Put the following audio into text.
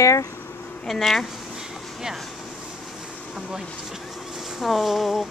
There? In there? Yeah. I'm going to. Oh.